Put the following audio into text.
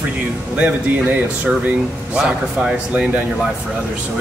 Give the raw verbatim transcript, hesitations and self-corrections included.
For you? Well, they have a D N A of serving, Wow. sacrifice, laying down your life for others. So.